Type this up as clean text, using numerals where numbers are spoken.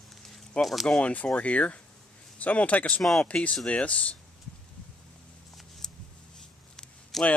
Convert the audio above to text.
What we're going for here. So I'm going to take a small piece of this, lay